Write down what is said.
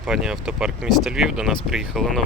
Компанія «Автопарк» міста Львів. До нас приїхала нова.